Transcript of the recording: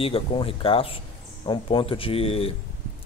Com o ricaço, é um ponto de